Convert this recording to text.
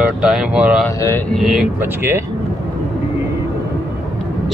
Time हो रहा है 1 बज के।